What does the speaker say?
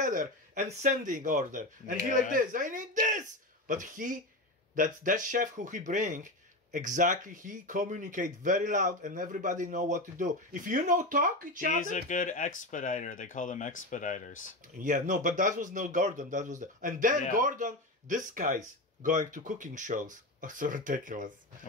And sending order. And he like this, I need this! But that chef who he bring, exactly, he communicate very loud and everybody know what to do. If you know talk each other. He's a good expediter. They call them expediters. Yeah, no, but that was no Gordon. That was the... And then Gordon, this guy's going to cooking shows. Oh, so ridiculous.